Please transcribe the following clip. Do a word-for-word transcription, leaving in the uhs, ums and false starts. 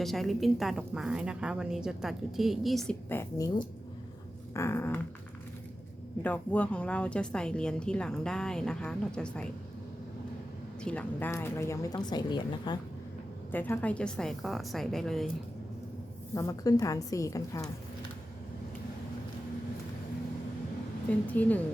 จะใช้ริบบิ้นตาดอกไม้นะคะ วันนี้จะตัดอยู่ที่ ยี่สิบแปด นิ้ว ดอกบัวของเราจะใส่เหรียญที่หลังได้นะคะ เราจะใส่ ทีหลังได้ เรายังไม่ต้องใส่เหรียญนะคะ แต่ถ้าใครจะใส่ก็ใส่ได้เลย เรามาขึ้นฐานสี่กันค่ะ เป็นที่หนึ่ง